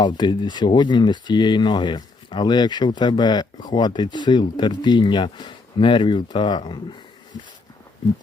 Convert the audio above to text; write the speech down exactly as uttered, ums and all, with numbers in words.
Ти сьогодні не з тієї ноги. Але якщо в тебе хватить сил, терпіння, нервів та.